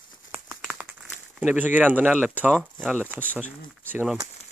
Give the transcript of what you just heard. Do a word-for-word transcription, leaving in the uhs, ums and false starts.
Είναι πίσω, κύριε Αντώνη, ένα λεπτό. Ένα λεπτό, sorry. Συγγνώμη.